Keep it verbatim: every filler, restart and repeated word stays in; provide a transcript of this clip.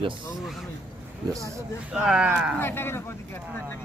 Yes yes.